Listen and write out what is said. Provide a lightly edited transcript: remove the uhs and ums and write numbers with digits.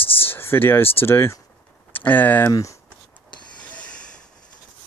Videos to do.